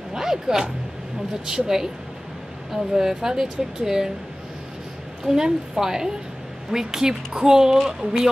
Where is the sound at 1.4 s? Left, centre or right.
Centre.